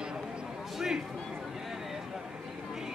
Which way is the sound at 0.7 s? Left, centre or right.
Centre.